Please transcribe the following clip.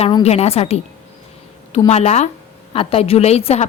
जाणून घेण्यासाठी तुम्हाला आता जुलैचा हा.